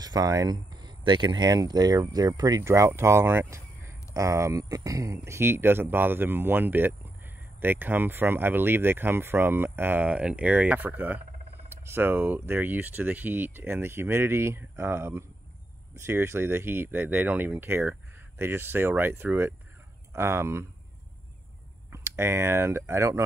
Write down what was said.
Fine. They can they're pretty drought tolerant. Heat doesn't bother them one bit. They come from, I believe they come from an area in Africa, so they're used to the heat and the humidity. Seriously, the heat, they don't even care. They just sail right through it. And I don't know.